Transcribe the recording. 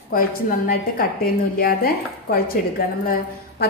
കുഴച്ച് നന്നായിട്ട് കട്ടയൊന്നുമില്ലാതെ കുഴച്ചെടുക്കുക. നമ്മൾ